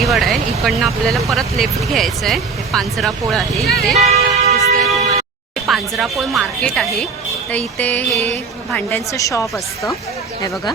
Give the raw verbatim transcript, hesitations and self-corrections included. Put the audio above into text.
वडा आहे. इकडनं आपल्याला परत लेफ्ट घ्यायचं आहे. हे पांजरापोळ आहे, इथे दिसतंय तुम्हाला. हे पांजरापोळ मार्केट आहे. तर इथे हे भांड्यांचं शॉप असतं. हे बघा.